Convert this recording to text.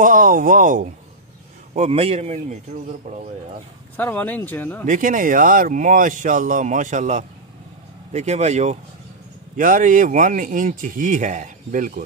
वाह वाह, वो मेजरमेंट मीटर उधर पड़ा हुआ है यार। सर 1 इंच है ना। देखिए ना यार, माशाल्लाह माशाल्लाह। देखिए भाइयों यार, ये 1 इंच ही है बिल्कुल।